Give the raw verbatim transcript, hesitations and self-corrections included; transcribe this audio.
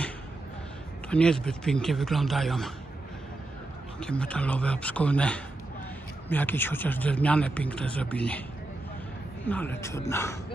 To niezbyt pięknie wyglądają. Takie metalowe, obskurne. Jakieś chociaż drewniane piękne zrobili. No ale trudno.